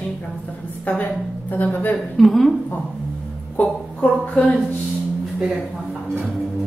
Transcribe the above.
Pra mostrar pra você, tá vendo? Tá dando pra ver? Uhum. Ó, crocante. Deixa eu pegar aqui uma faca.